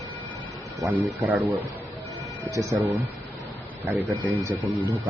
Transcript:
वाल्मिक कराडवर त्याचे सर्व कार्यकर्ते यांच्याकडून धोका.